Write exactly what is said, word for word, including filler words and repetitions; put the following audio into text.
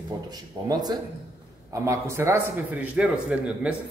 Потроши помалце, ама ако се расипе фрижидерот следниот месец,